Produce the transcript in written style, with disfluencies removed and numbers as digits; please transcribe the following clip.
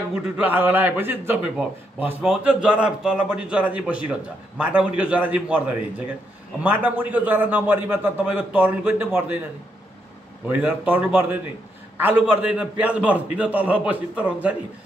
गुटुटु आगो लगाएपछि जम्मै भस्म हुन्छ। जरा तलपट्टि जरा चाहिँ बसिरहन्छ, माटामुनिको जरा चाहिँ मर्दो रहेछ क्या। माटामुनिको जरा नमरीमा त तपाईँको तरुलको नि त मर्दैन नि, होइन? तरुल मर्दैन नि, आलु मर्दैन, प्याज मर्दैन, तल बसी त रहन्छ नि।